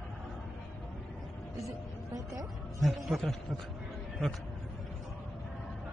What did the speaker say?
Is it right there? Look, look, look, look.